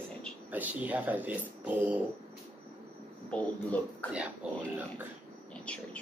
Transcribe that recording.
But she have this bold Bold look. Yeah, bold look. Yeah, true.